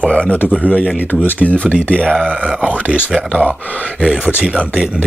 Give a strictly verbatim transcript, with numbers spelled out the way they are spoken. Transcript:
Rørende, og du kan høre, at jeg er lidt ude af skide, fordi det er, åh, det er svært at øh, fortælle om den.